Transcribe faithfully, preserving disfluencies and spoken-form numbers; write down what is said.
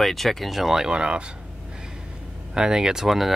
Wait, check engine light went off. I think it's one of